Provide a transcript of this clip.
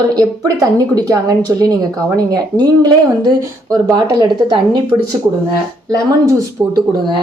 எப்படி தண்ணி குடிக்காங்கன்னு சொல்லி நீங்கள் கவனிங்க. நீங்களே வந்து ஒரு பாட்டில் எடுத்து தண்ணி பிடிச்சி கொடுங்க, லெமன் ஜூஸ் போட்டு கொடுங்க.